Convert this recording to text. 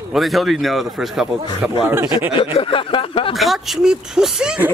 Well, they told me no the first couple hours. Catch me pussy?